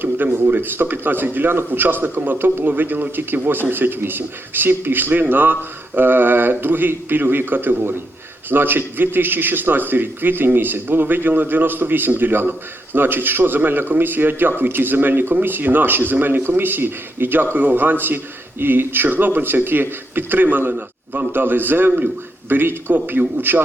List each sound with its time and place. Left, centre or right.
0.0 s a man's voice: right